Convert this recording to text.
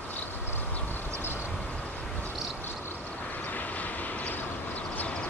(no speech)